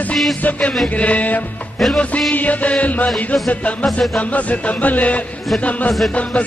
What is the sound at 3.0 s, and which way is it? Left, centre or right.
Music, centre.